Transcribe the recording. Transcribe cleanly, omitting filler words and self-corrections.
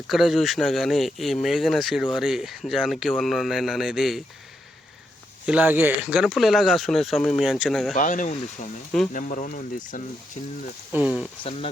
ఎక్కడ చూసినా కానీ ఈ మేఘన సీడ్ వారి జానకి 119 అనేది ఇలాగే గనుపులు ఎలా కాస్తున్నాయి స్వామి మీ అంచనాగా? బాగానే ఉంది స్వామి, నెంబర్ 1 ఉంది. చిన్న సన్న.